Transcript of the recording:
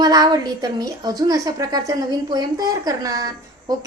मला आवडली तर मी अजून अशा प्रकारच्या नवीन पोयम तयार करणार. ओके.